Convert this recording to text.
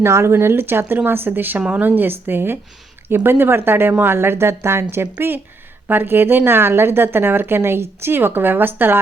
4 నెలలు చాతుర్మాస దీక్ష మౌనం చేస్తే ఇబ్బంది పడతాడేమో అల్లరిదత్త అని చెప్పి వారికి ఏదైనా అల్లరిదత్తను ఎవరికైనా ఇచ్చి ఒక వ్యవస్థ.